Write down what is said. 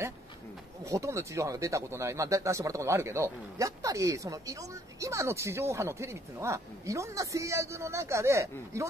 ね、ほとんど地上波が出たことない、まあ、出してもらったこともあるけど、やっぱりその今の地上波のテレビっていうのは、いろんな制約の中で、いろん